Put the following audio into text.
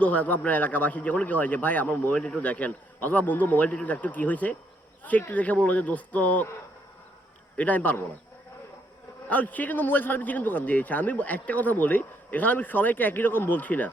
হয় অথবা আপনার এলাকাবাসী যে কোনো কেউ হয় যে ভাই আমার মোবাইলটা একটু দেখেন, অথবা বন্ধু মোবাইলটা একটু দেখতো কী হয়েছে, সে একটু দেখে বললো যে দোস্ত এটা আমি পারবো না। আর সে কিন্তু মোবাইল সার্ভিসিং দোকান দিয়েছে। আমি একটা কথা বলি, এখানে আমি সবাইকে একই রকম বলছি না।